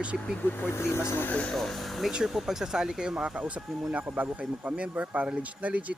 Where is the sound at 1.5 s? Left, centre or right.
Centre.